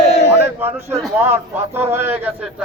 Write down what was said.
অনেক মানুষের মন পাথর হয়ে গেছে।